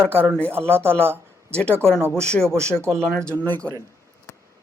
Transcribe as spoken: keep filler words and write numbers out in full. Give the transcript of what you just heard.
কারণে আল্লাহ তাআলা যেটা করেন অবশ্যই অবশ্যই কল্যাণের জন্যই করেন।